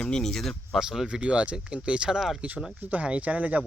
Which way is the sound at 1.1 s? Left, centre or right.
Centre.